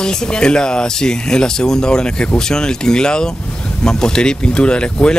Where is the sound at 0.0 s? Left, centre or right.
Centre.